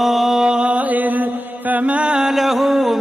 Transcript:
فما له.